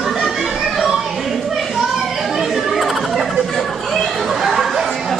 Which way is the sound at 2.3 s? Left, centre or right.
Centre.